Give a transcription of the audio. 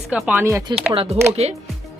इसका पानी अच्छे से थोड़ा धो के।